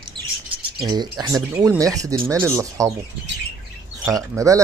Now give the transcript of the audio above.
إحنا بنقول ما يحسد المال الا أصحابه، فما بالك.